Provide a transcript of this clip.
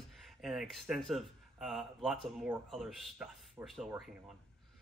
and extensive, lots of more other stuff we're still working on.